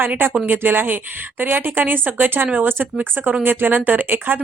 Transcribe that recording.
पाणी टाकून घेतलेलं आहे. तर या ठिकाणी सगळं छान व्यवस्थित मिक्स करून घेतल्यानंतर एखाद